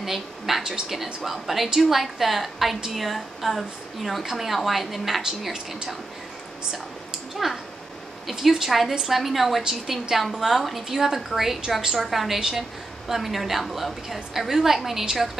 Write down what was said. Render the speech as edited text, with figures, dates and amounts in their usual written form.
And they match your skin as well. But I do like the idea of, you know, it coming out white and then matching your skin tone. So, yeah. If you've tried this, let me know what you think down below. And if you have a great drugstore foundation, let me know down below, because I really like my NatureLuxe, but